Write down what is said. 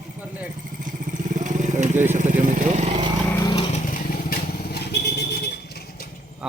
તમે જોઈ શકો છો મિત્રો.